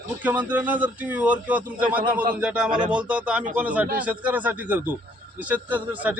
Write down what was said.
मुख्यमंत्र्यांना जर टीव्हीवर किंवा तुमच्या माध्यमातून ज्या टायमाला बोलतात, तर आम्ही कोणासाठी? शेतकऱ्यासाठी करतो. शेतकऱ्यासाठी.